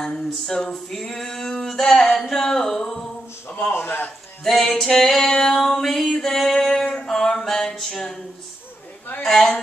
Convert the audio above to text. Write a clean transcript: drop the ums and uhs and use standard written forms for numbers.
So few that know. Come on now. They tell me there are mansions and